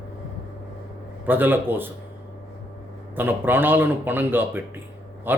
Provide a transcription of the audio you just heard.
ప్రజల కోసం తన ప్రాణాలను పణంగా పెట్టి.